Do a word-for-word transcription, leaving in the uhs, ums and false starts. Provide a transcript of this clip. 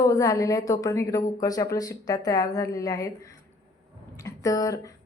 झालेला आहे तोपर्यंत इकडं कुकरच्या आपल्या शिट्ट्या तयार झालेल्या आहेत. तर.